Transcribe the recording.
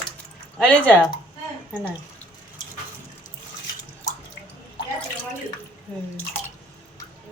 আরে যা, হ্যাঁ না। হুম।